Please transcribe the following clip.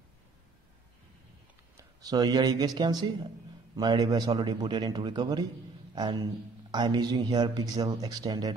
So here you guys can see my device already booted into recovery, and I'm using here PixelExtended